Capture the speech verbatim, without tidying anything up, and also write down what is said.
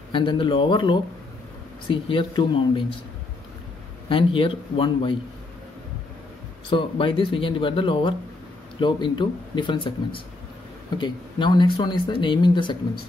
And then the lower lobe, see here two mountains and here one Y. So by this we can divide the lower lobe into different segments. Okay, now next one is the naming the segments.